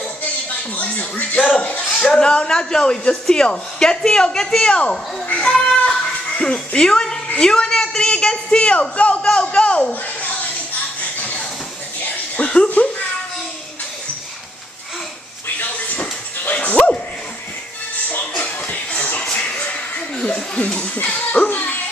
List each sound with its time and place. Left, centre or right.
0.7 s speech: left
5.9 s music: centre
7.3 s speech: centre
9.3 s a sound: left
11.0 s a sound: left
15.4 s a sound: left
16.0 s music: left
16.7 s dog: left
18.4 s music: left
20.2 s chuckle: centre
20.9 s dog: left